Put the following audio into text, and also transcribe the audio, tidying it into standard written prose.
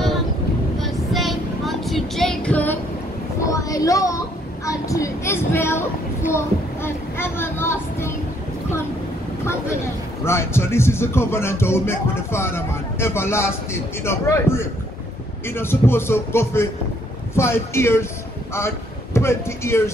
The same unto Jacob for a law, and to Israel for an everlasting covenant. Right, so this is the covenant that we make with the Father, man. Everlasting, it don't break. It not supposed to go for 5 years or 20 years.